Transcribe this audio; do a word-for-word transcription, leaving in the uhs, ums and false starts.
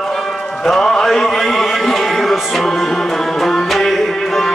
Dairi Resul.